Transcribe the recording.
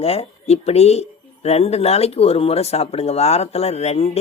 இப்படி 2 நாளைக்கு ஒரு முறை சாப்பிடுங்க. வாரத்தில் 2